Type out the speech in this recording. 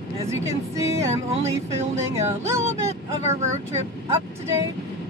As you can see, I'm only filming a little bit of our road trip up today.